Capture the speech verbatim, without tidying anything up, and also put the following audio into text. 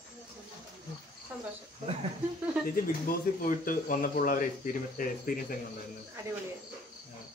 സന്തോഷം. ചേച്ചി, ബിഗ് ബോസിൽ പോയിട്ട് വന്നപ്പോൾ ഉള്ള ഒരു എക്സ്പീരിയൻസ് എക്സ്പീരിയൻസ് എങ്ങനെ ഉണ്ടായിരുന്നു? അടിപൊളിയായിരുന്നു.